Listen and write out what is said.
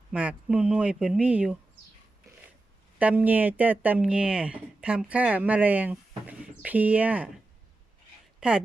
หมากหน่วยเพิ่นมีอยู่ ตำแยจ้าตำแยทำค่าแมลง เพลี้ย ธาตุ